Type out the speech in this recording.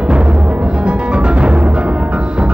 (no speech)